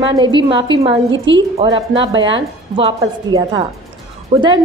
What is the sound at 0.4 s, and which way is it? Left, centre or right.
A woman's voice, centre.